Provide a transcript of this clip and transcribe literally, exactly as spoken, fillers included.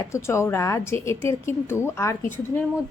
এত চওড়া যে এতে কিন্তু আর কিছুদিনের মধ্যে।